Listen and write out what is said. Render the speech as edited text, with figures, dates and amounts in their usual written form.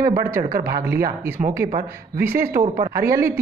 में बढ़ चढ़कर भाग लिया। इस मौके पर विशेष तौर पर हरियाली।